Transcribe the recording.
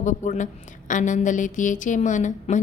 पूर्ण. आनंदले तियेचे मन.